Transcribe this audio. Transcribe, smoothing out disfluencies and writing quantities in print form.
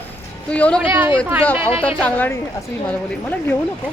तू येऊ नको, तू तुझा अवतार चांगला नाही, असंही मला बोली, मला घेऊ नको.